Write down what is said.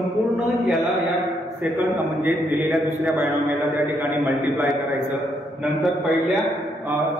संपूर्ण याला या सेकंड म्हणजे दिलेल्या दुसऱ्या बायनॉमियलला त्या ठिकाणी मल्टिप्लाय करायचं. नंतर पहिल्या